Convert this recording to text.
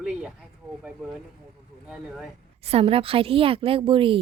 หรี่ให้โทรไปเบอร์ 1600 ได้เลย สำหรับใครที่อยากเลิกบุหรี่